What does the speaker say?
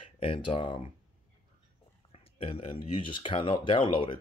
And you just cannot download it.